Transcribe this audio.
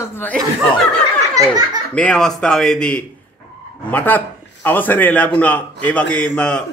ඔව්. මේ අවස්ථාවේදී මටත් අවසරය ලැබුණා. ඒ වගේම.